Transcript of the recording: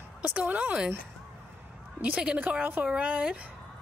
What's going on? You taking the car out for a ride?